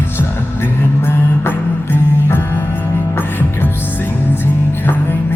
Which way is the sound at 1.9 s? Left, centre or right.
Left.